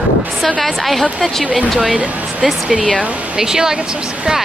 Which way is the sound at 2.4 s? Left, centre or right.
Centre.